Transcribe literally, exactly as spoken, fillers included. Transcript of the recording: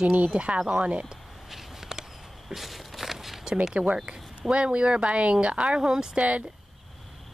You need to have on it to make it work. When we were buying our homestead,